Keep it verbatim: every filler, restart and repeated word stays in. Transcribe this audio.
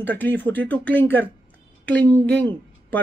तकलीफ होती है तो क्लिंग कर क्लिंगिंग।